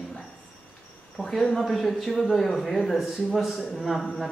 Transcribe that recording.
Porque na perspectiva do Ayurveda, se você, na